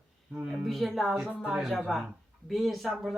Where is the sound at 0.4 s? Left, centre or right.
Centre.